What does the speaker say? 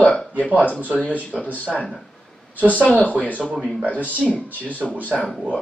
也不好这么说，人有许多的善呢。说善恶混也说不明白，说性其实是无善无恶。